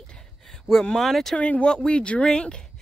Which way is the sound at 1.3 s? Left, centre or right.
Left.